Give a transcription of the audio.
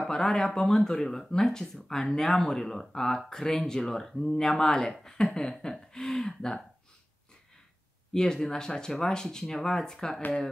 Apărarea pământurilor, n-ai ce să... a neamurilor, a crengilor, neamale. Da. Ești din așa ceva și cineva îți